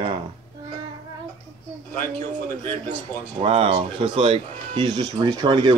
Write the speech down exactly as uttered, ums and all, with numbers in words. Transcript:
Yeah. Thank you for the great response. Wow. So it's like he's just he's trying to get.